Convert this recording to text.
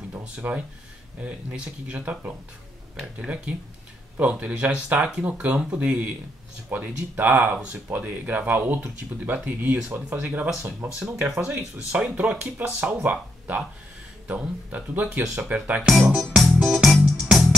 Então você vai nesse aqui que já está pronto. Aperta ele aqui. Pronto, ele já está aqui no campo de... Você pode editar, você pode gravar outro tipo de bateria, você pode fazer gravações, mas você não quer fazer isso, você só entrou aqui para salvar, tá? Então tá tudo aqui, ó, se você apertar aqui, ó.